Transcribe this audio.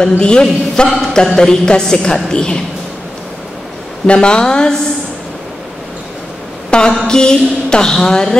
पाबंदी वक्त का तरीका सिखाती है। नमाज पाकी तहारत।